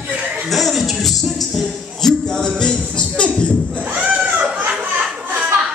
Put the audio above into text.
Now that you're 60, you gotta be spiffy.